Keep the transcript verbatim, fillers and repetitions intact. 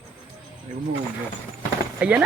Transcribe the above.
Ay, umuubos. Ayan na.